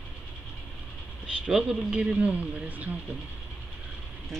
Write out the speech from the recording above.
I struggle to get it on, but it's comfortable.